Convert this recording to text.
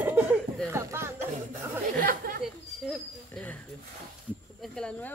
Tapando. Es que la nueva.